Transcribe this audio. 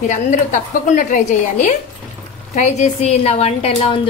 మీరందరూ తప్పకుండా ట్రై చేయాలి. ట్రై చేసి నా వంట ఎలా ఉందో.